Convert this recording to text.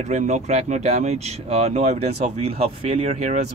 Rim, no crack, no damage, no evidence of wheel hub failure here as